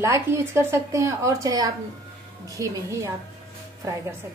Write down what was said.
ला के यूज कर सकते हैं और चाहे आप घी में ही आप फ्राई कर सकते हैं।